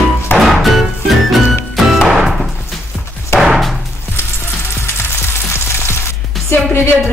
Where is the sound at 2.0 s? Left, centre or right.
Centre.